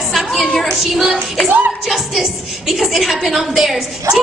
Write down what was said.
Nagasaki and Hiroshima is only justice because it happened on theirs.